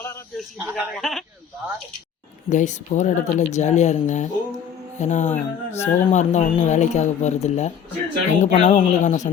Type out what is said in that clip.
Guys, போகிற இடத்துல ஜாலியாக இருங்க. ஏன்னா சோகமாக இருந்தால் ஒன்றும் வேலைக்காக போகிறதில்ல. எங்கே போனாலும் உங்களுக்கான.